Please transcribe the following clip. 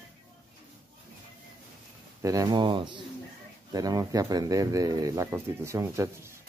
Tenemos que aprender de la Constitución, muchachos.